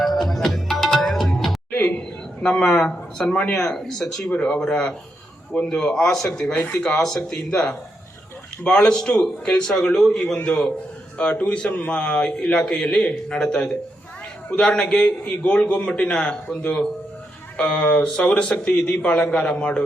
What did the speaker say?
ನಮ್ಮ ಸನ್ಮಾನ್ಯ ಸಚಿವರು ಅವರ ಒಂದು ಆಸಕ್ತಿ, ವೈಯಕ್ತಿಕ ಆಸಕ್ತಿಯಿಂದ ಬಹಳಷ್ಟು ಕೆಲಸಗಳು ಈ ಒಂದು ಟೂರಿಸಂ ಇಲಾಖೆಯಲ್ಲಿ ನಡೀತಾ ಇದೆ. ಉದಾಹರಣೆಗೆ ಈ ಗೋಲ್ ಗುಮ್ಮಟಿನ ಒಂದು ಸೌರಶಕ್ತಿ ದೀಪಾಲಂಕಾರ ಮಾಡುವ.